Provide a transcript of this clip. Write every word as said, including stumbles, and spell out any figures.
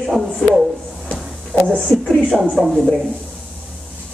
Flows as a secretion from the brain.